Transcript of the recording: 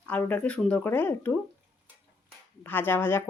আলুটাকে সুন্দর করে একটু ভাজা ভাজা।